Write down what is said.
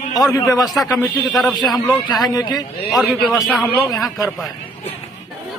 और भी व्यवस्था कमेटी की तरफ से हम लोग चाहेंगे कि और भी व्यवस्था हम लोग यहाँ कर पाए।